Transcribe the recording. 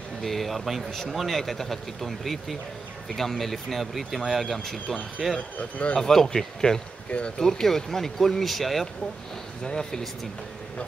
ב-48 הייתה תחת שלטון בריטי, וגם לפני הבריטים היה גם שלטון אחר. טורקי, כן. טורקי, עות'מאני, כל מי שהיה פה זה היה פלסטיני.